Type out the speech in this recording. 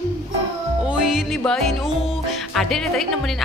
Oh ini bayi ini. Oh, adek dari tadi nemenin.